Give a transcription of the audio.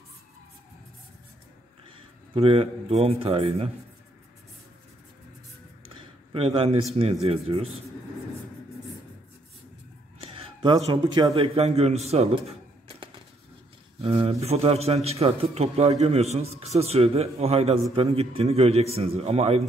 Buraya doğum tarihini, buraya da anne ismini yazıyoruz. Daha sonra bu kağıda ekran görüntüsü alıp bir fotoğrafçıdan çıkartıp toprağa gömüyorsunuz. Kısa sürede o haylazlıkların gittiğini göreceksinizdir. Ama ayrıntı